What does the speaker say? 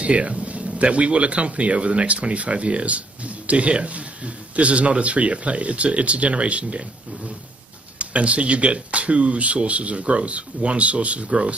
Here, that we will accompany over the next 25 years to here. This is not a 3-year play. It's a generation game. And so you get two sources of growth. One source of growth.